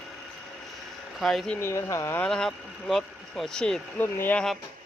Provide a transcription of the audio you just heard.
ใครที่มีปัญหานะครับรถหัวฉีดรุ่นนี้ครับ